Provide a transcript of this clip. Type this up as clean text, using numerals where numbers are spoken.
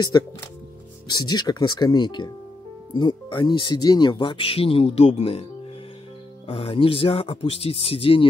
Так сидишь как на скамейке. Ну, они сиденья вообще неудобные. Нельзя опустить сиденье.